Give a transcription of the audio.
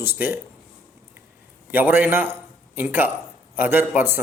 చూస్తే ఎవరైనా ఇంకా అదర్ పర్సన్.